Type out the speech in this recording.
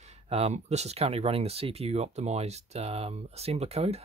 This is currently running the CPU optimized assembler code.